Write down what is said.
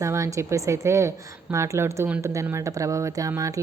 అని చెప్పేసి అయితే మాట్లాడుతూ ఉంటుంది అనమాట ప్రభావతి. ఆ మాటలు.